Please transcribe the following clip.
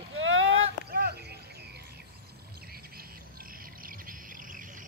Gerak.